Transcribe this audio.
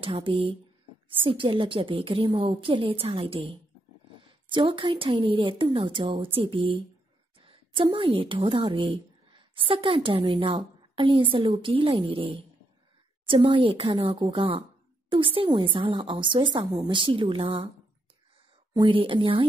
ထားပြီး စိတ်ပြက်လက်ပြက်ပဲ ဂရင်မော်ကိုပြက်လဲချလိုက်တယ်။ကြောခိုင်းထိုင်နေတဲ့သူ့နောက်ကျောကိုကြည့်ပြီး ကျမရဲ့ဒေါသတွေစက္ကန့်တန်တွေနောက်အလင်းစလိုပြေးလိုက်နေတယ်။ကျမရဲ့ခန္ဓာကိုယ်ကသူစိတ်ဝင်စားလောက်အောင်ဆွဲဆောင်မှုမရှိလို့လား။ငွေတွေအများ